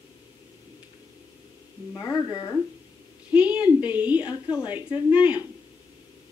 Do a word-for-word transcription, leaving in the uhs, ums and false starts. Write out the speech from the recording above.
Murder can be a collective noun.